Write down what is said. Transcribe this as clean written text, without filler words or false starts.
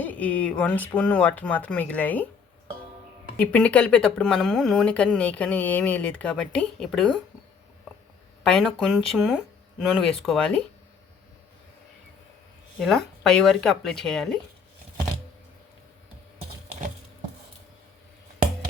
ఈ 1 spoon water మాత్రం మిగిలాయి. ఈ పిండి కలిపేటప్పుడు మనము నూనె కానీ నెయ్యి కానీ ఏమీ లేదు కాబట్టి ఇప్పుడు పైన కొంచెము నూనె వేసుకోవాలి. ఇలా పై వరకు అప్లై చేయాలి.